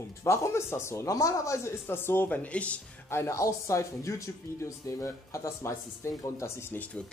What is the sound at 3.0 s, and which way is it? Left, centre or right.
Speech, left.